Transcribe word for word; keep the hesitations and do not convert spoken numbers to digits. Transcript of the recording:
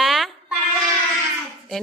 પાંચ.